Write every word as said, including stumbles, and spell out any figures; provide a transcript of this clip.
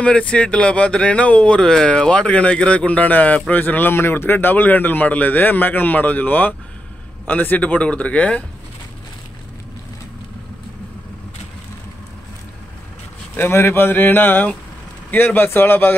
மாதிரி சீட்டில் பார்த்துட்டிங்கன்னா ஒவ்வொரு வாட்டர் can வைக்கிறதுக்கு உண்டான ப்ரொவிஷன் எல்லாம் பண்ணி கொடுத்துருக்கு. Double handle model இது, மேக்கன் மாடல்னு சொல்லுவோம். அந்த சீட்டு போட்டு கொடுத்துருக்கு. இதே மாதிரி பார்த்துட்டிங்கன்னா கியர் பாக்ஸ் வேலை பார்க்க.